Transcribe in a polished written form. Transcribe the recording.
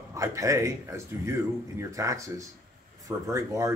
I pay, as do you, in your taxes, for a very large